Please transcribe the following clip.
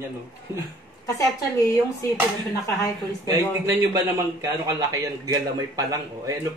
Yan, no? Kasi actually, yung seafood ang pinaka-high cholesterol. Guys, tignan nyo ba naman gaano kalaki yan, galamay pa lang, oh. Eh, ano.